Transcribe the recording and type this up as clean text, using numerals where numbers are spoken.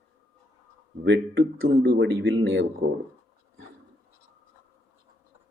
வெட்டுத்துண்டு வடிவில் நேர்கோடு.